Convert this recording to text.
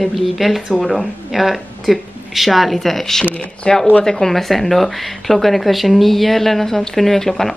Det blir väl så då. Jag typ kör lite chili. Så jag återkommer sen då. Klockan är kanske 9 eller något sånt, för nu är klockan.